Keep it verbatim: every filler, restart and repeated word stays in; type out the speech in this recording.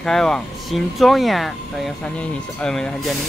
开往新庄园，大约三千行驶二门很简。